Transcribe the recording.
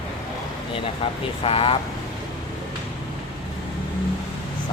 นี่นะครับพี่ครับ